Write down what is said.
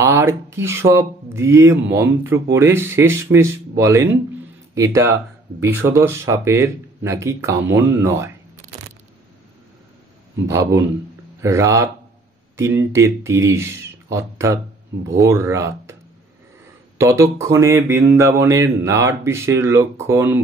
আর কি সব দিয়ে মন্ত্র পড়ে শেষমেশ বলেন এটা বিষধর সাপের নাকি কামড় নয়। ভাবুন, রাত 3:30, অর্থাৎ ভোর রাত। ততক্ষণে বৃন্দাবনের নাট বিষের লক্ষণ।